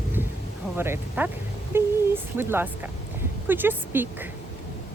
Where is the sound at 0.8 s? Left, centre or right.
Centre.